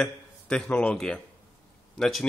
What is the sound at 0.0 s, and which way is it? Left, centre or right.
A man's voice, centre.